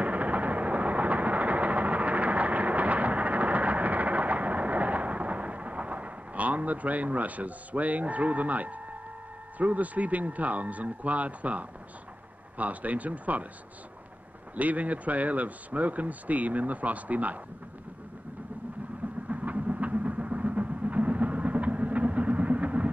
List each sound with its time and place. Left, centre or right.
0.0 s vehicle: right
9.6 s speech: right
14.5 s speech: right
19.2 s vehicle: right